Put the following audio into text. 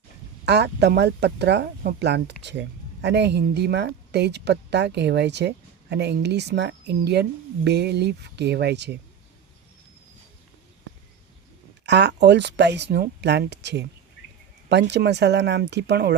આ તમાલપત્રનો પ્લાન્ટ છે અને હિન્દીમાં તેજપત્તા કહેવાય છે અને ઇંગ્લિશમાં ઇન્ડિયન બે લીફ કહેવાય છે. આ ઓલ સ્પાઇસનું પ્લાન્ટ છે. પંચ મસાલા નામથી પણ.